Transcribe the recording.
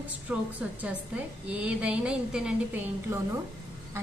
Strokes వచ్చేస్తాయి. ఏదైనా ఇంతేనండి పెయింట్లోనూ.